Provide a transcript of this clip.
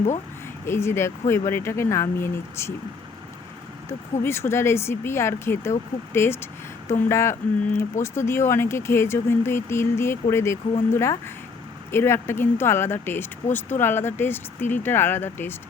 এই যে দেখো, এবার এটাকে নামিয়ে নিচ্ছি। তো খুবই সোজা রেসিপি আর খেতেও খুব টেস্ট। তোমরা পোস্ত দিয়েও অনেকে খেয়েছো, কিন্তু এই তিল দিয়ে করে দেখো বন্ধুরা, এরও একটা কিন্তু আলাদা টেস্ট। পোস্তর আলাদা টেস্ট, তিলটার আলাদা টেস্ট।